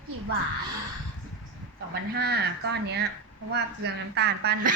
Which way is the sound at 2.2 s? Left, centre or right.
Right.